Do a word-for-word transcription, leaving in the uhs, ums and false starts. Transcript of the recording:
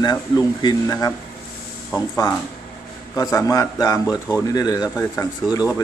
นะลุงพินนะครับ ของฝาก ก็สามารถตามเบอร์โทรนี้ได้เลยครับถ้าจะสั่งซื้อหรือว่าไป